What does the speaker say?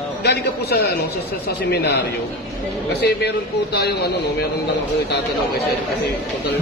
Galing ka po sa ano sa seminaryo. Kasi meron po tayong ano no, meron lang ako itatanong kay sir kasi total.